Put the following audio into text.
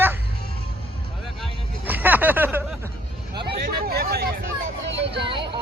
હવે કાંઈ નથી.